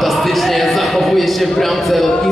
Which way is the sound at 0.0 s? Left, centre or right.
Centre.